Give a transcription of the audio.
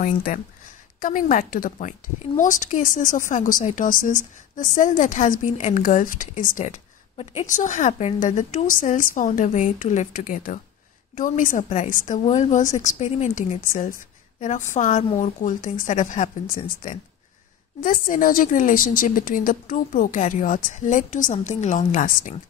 Them. Coming back to the point, in most cases of phagocytosis, the cell that has been engulfed is dead. But it so happened that the two cells found a way to live together. Don't be surprised, the world was experimenting itself. There are far more cool things that have happened since then. This synergic relationship between the two prokaryotes led to something long-lasting.